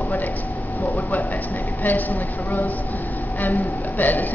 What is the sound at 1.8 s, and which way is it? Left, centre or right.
A woman's voice, left.